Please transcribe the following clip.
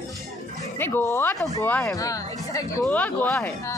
नहीं, गोवा तो गोवा है भाई, गोवा गोवा है।